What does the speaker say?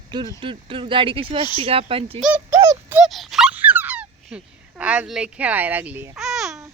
Tour tour tour गाडी कशी वाजती का आपांची? आज लय खेळायला लागली.